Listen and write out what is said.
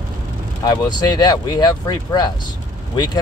I will say that we have free press. We can